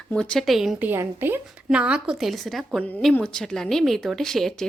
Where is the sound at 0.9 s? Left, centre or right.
Right.